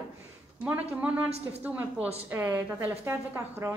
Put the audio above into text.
Μόνο και μόνο αν σκεφτούμε πως τα τελευταία 10 χρόνια